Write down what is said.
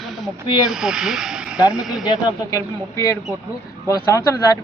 37 కోట్లు కార్మికుల జీతాలతో కలిపి 37 కోట్లు ఒక సంవత్సరం దాటి.